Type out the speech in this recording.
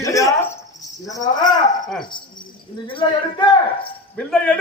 இல்லையா? இதனால இந்த வில்லை எடுத்து வில்லை.